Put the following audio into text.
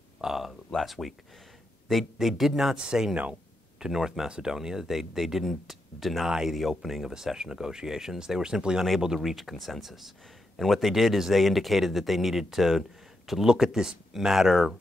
last week. They did not say no to North Macedonia. They didn't deny the opening of accession negotiations. They were simply unable to reach consensus. And what they did is they indicated that they needed to look at this matter.